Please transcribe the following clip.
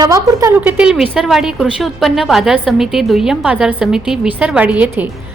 नवापूर तालुक्यातील विसरवाडी कृषी उत्पन्न बाजार समिती दुय्यम बाजार समिती विसरवाडी येथे.